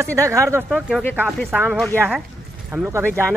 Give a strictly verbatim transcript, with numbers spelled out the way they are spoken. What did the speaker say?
सीधा घर दोस्तों, क्योंकि काफ़ी शाम हो गया है, हम लोग अभी जाने।